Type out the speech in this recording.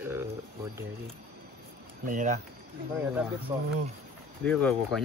မ့ၢ်ယဒၣ်,